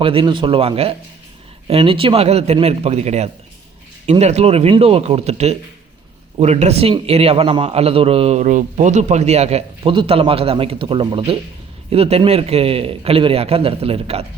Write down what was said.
பகுதின்னு சொல்லுவாங்க. நிச்சயமாக அது தென்மேற்கு பகுதி கிடையாது. இந்த இடத்துல ஒரு விண்டோவை கொடுத்துட்டு ஒரு ட்ரெஸ்ஸிங் ஏரியாவாக நம்ம அல்லது ஒரு ஒரு பொது பகுதியாக, பொது தளமாக அதை அமைத்துக் கொள்ளும் பொழுது இது தென்மேற்கு கழிவறையாக அந்த இடத்துல இருக்காது.